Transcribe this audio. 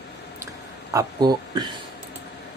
आपको।